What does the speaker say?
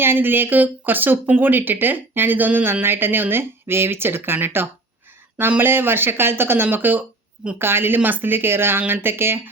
ഞാനിതിലേക്ക് കുറച്ച് ഉപ്പും കൂടി ഇട്ടിട്ട് ഞാനിതൊന്ന് നന്നായിട്ട് തന്നെ ഒന്ന് വേവിച്ചെടുക്കുകയാണ് കേട്ടോ. നമ്മൾ വർഷക്കാലത്തൊക്കെ നമുക്ക് കാലിൽ മസിൽ കയറുക അങ്ങനത്തെയൊക്കെ.